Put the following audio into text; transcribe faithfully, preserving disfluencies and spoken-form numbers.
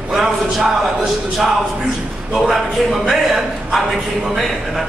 When I was a child, I listened to childish music. But when I became a man, I became a man. And I